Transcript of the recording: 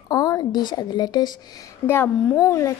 All these are the letters. There are more letters.